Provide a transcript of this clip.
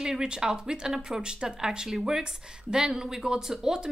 Reach out with an approach that actually works. Then we go to